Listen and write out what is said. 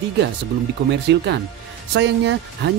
3 sebelum dikomersilkan. Sayangnya, hanya